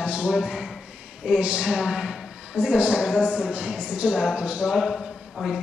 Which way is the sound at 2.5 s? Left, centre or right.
Right.